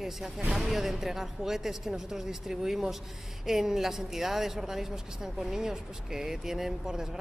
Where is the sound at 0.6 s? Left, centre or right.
Centre.